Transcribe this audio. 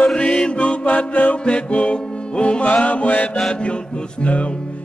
Sorrindo o patrão pegou uma moeda de um tostão.